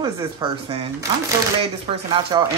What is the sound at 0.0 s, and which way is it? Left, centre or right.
Speech, centre.